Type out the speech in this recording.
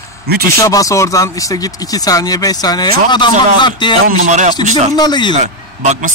Müthiş. Tuşa bas oradan işte git 2 saniye 5 saniye. Adam Çok güzel abi. bak zart diye yapmış. 10 numara İşte bize yapmışlar. bunlarla gelin. Evet. Bak.